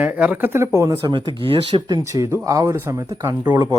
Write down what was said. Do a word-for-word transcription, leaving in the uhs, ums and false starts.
ഇറക്കത്തിൽ പോകുന്ന സമയത്ത് gear shifting ചെയ്തു. ആ ഒരു സമയത്ത് കൺട്രോൾ.